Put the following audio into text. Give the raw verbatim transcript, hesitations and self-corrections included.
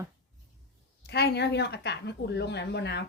ใช่เนี่ยเนาะพี่น้องอากาศมันอุ่นลงแล้วมันบ่หนาว